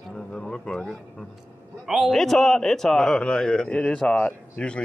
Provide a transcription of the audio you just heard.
It doesn't look like it. Oh, It's hot. It's hot. No, not yet. It is hot. Usually.